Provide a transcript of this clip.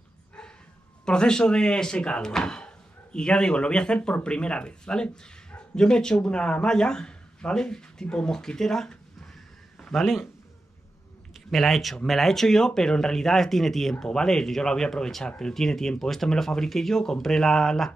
Proceso de secado. Y ya digo, lo voy a hacer por primera vez, ¿vale? Yo me he hecho una malla, ¿vale? Tipo mosquitera, ¿vale? Me la he hecho yo, pero en realidad tiene tiempo, ¿vale? Yo la voy a aprovechar, pero tiene tiempo. Esto me lo fabriqué yo, compré las